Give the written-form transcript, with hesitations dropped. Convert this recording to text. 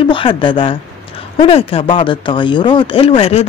المحددة. هناك بعض التغيرات الواردة.